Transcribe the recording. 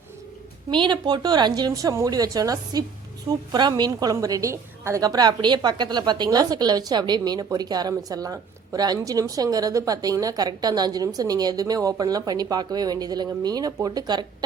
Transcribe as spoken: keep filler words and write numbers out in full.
மீனை போட்டு ஒரு அஞ்சு நிமிஷம் மூடி வச்சோன்னா சிப் சூப்பராக மீன் குழம்பு ரெடி. அதுக்கப்புறம் அப்படியே பக்கத்தில் பார்த்தீங்கன்னா தோசைக்கல்லை வச்சு அப்படியே மீனை பொரிக்க ஆரம்பிச்சிடலாம். ஒரு அஞ்சு நிமிஷங்கிறது பார்த்தீங்கன்னா கரெக்டாக அந்த அஞ்சு நிமிஷம் நீங்கள் எதுவுமே ஓப்பன்லாம் பண்ணி பார்க்கவே வேண்டியது இல்லைங்க. மீனை போட்டு கரெக்டாக.